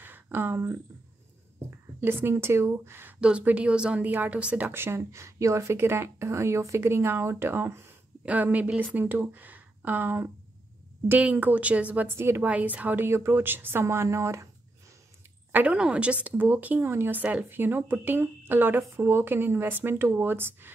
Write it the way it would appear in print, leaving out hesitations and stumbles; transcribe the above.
listening to those videos on the art of seduction. You're figuring out, maybe listening to dating coaches, what's the advice, how do you approach someone, or I don't know, just working on yourself, you know, putting a lot of work and investment towards